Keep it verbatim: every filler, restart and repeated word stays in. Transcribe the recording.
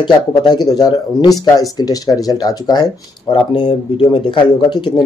कि आपको पता है कि दो हज़ार उन्नीस का स्किल टेस्ट का रिजल्ट आ चुका है और आपने वीडियो में देखा ही होगा कि कितने।